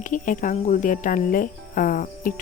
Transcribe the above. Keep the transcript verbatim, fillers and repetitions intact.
কি এক আঙ্গুল দিয়ে টানলে একটু।